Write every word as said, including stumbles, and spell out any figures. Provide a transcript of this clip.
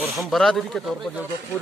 और हम बरादरी के तौर पर जो जो पूरी।